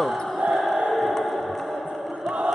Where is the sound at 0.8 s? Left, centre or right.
Centre.